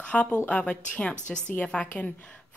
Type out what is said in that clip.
couple of attempts to see if I can